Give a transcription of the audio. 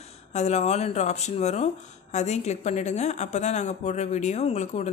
அதில் ஆல் என்ற ஆப்ஷன் வரும், அதையும் கிளிக் பண்ணிவிடுங்க. அப்போ தான் நாங்கள் போடுற வீடியோ உங்களுக்கு உடனே.